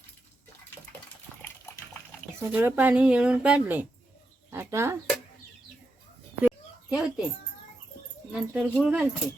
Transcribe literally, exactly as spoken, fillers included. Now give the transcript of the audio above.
सगळं पाणी येळून काढले. आता ठेवते, नंतर गूळ घालते.